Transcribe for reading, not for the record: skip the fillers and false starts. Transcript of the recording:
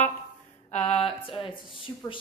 It's a super